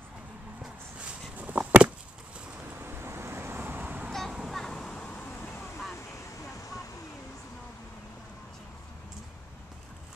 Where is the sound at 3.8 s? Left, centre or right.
Right.